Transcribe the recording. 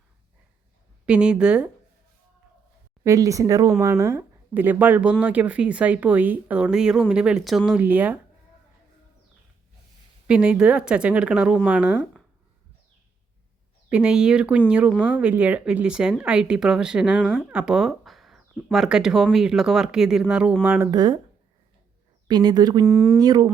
പിന്നെ ഇത് വല്യച്ഛന്റെ റൂമാണ്. ഇതിൽ ബൾബൊന്നും നോക്കിയപ്പോൾ ഫീസായി പോയി, അതുകൊണ്ട് ഈ റൂമിൽ വെളിച്ചമൊന്നുമില്ല. പിന്നെ ഇത് അച്ചാച്ചൻ കിടക്കുന്ന റൂമാണ്. പിന്നെ ഈ ഒരു കുഞ്ഞു റൂം വല്യച്ഛൻ IT പ്രൊഫഷനാണ്. അപ്പോൾ work at home വീട്ടിലൊക്കെ വർക്ക് ചെയ്തിരുന്ന റൂമാണിത്. പിന്നെ ഇതൊരു കുഞ്ഞു റൂം.